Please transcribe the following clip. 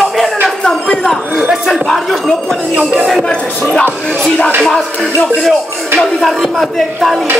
Viene la estampida, es el Barrios, no puede ni aunque tenga ese sida. Si das más, no creo, no digas rimas de Tali.